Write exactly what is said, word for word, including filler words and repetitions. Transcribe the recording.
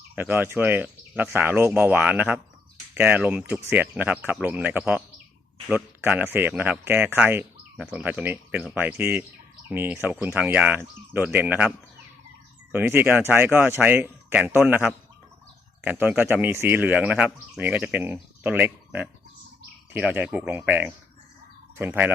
แล้วก็ช่วยรักษาโรคเบาหวานนะครับ แก้ลมจุกเสียดนะครับ ขับลมในกระเพาะ ลดการอักเสบนะครับ แก้ไข้นะสมุนไพรตัวนี้เป็นสมุนไพรที่มีสรรพคุณทางยาโดดเด่นนะครับ ส่วนวิธีการใช้ก็ใช้แก่นต้นนะครับ แก่นต้นก็จะมีสีเหลืองนะครับตัวนี้ก็จะเป็นต้นเล็กนะ ที่เราจะปลูกลงแปลง สมุนไพร